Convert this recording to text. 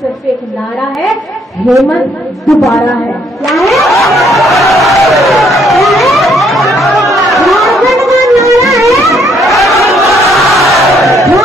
सिर्फ एक नारा है, हेमंत दोबारा है। क्या है? क्या है? झारखंड का नारा है।